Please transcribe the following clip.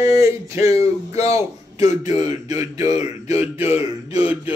To go. Do do do do do do do do.